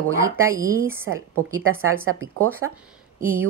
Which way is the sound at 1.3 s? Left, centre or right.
Right.